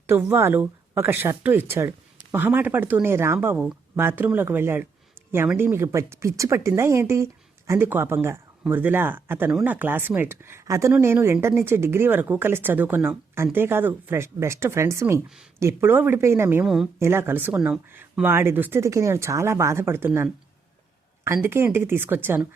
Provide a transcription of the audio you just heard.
తువ్వాలు, ఒక షర్టు ఇచ్చాడు. మొహమాట పడుతూనే రాంబాబు బాత్రూంలోకి వెళ్ళాడు. ఏమండి, మీకు పిచ్చి పట్టిందా ఏంటి అంది కోపంగా. మృదులా, అతను నా క్లాస్మేట్. అతను నేను ఇంటర్ నుంచి డిగ్రీ వరకు కలిసి చదువుకున్నాం. అంతేకాదు బెస్ట్ ఫ్రెండ్స్ మీ. ఎప్పుడో విడిపోయిన మేము ఇలా కలుసుకున్నాం. వాడి దుస్థితికి నేను చాలా బాధపడుతున్నాను. అందుకే ఇంటికి తీసుకొచ్చాను.